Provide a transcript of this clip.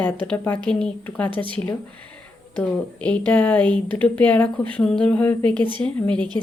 এতটা পাকেনি, একটু কাঁচা ছিল। তো এই দুটো পেয়ারা খুব সুন্দরভাবে পেকেছে, আমি রেখে।